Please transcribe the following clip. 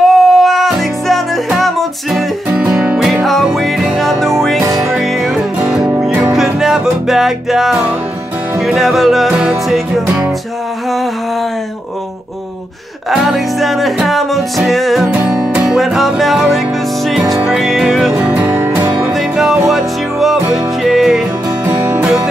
Oh, Alexander Hamilton, we are waiting on the wings for you. You could never back down. You never learn to take your time. Oh, oh. Alexander Hamilton, when America sings for you, will they know what you overcame? Will